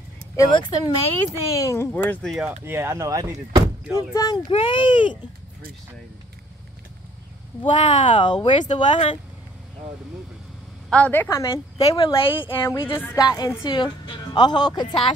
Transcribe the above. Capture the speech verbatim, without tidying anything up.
It looks amazing. Where's the, uh, yeah, I know, I need to get You've done great. Appreciate it. Wow. Where's the what, hun? Uh, the movers. Oh, they're coming. They were late and we just got into a whole catastrophe.